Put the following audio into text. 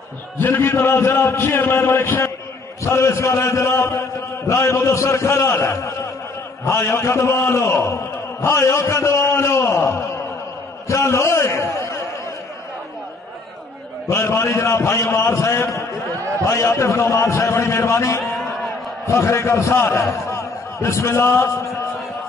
जिंदगी तरह जनाब चेयरमैन मलिक शेख सर्विस कर रहे जनाब राय मुदस्सर खराल। हाय कदवालो, हाय कदवालो, चल ओए। मेहरबानी जनाब भाई अमार साहब, भाई आतिफ नौमान साहब, बड़ी मेहरबानी। फखरे करसाल बिस्मिल्लाह।